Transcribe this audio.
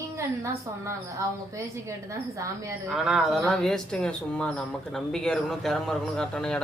நீங்கன்னு தான் சொன்னாங்க. அவங்க பேச்சு கேட்டுதான் சாமியார். ஆனால் அதெல்லாம் வேஸ்ட்டுங்க. சும்மா நமக்கு நம்பிக்கை இருக்கணும், திறமை இருக்கணும், கரெக்டான இடம்.